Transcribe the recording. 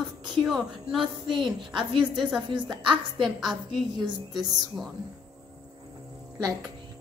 Cure, nothing. I've used this, I've used that. Ask them, have you used this one? Like,